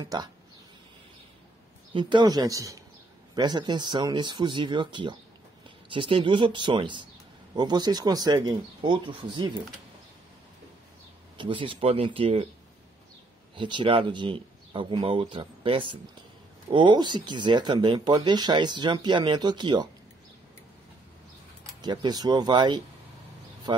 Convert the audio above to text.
Tá. Então, gente, presta atenção nesse fusível aqui, ó. Vocês têm duas opções. Ou vocês conseguem outro fusível, que vocês podem ter retirado de alguma outra peça, ou se quiser também pode deixar esse jampeamento aqui, ó, que a pessoa vai